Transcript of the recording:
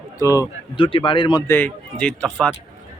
তো দুটি বাড়ির মধ্যে যে তফাৎ।